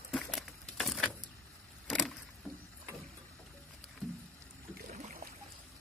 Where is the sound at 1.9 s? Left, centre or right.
Centre.